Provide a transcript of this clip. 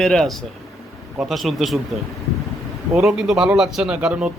মেরে আছে কথা শুনতে শুনতে। ওরও কিন্তু ভালো লাগছে না, কারণ ওর।